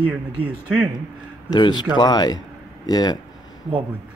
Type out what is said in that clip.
Here and the gear's turning. There is play. Yeah. Wobbling.